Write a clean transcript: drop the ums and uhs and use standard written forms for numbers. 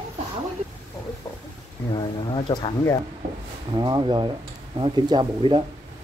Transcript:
Rồi nó cho thẳng ra. Đó, rồi đó, kiểm tra bụi đó.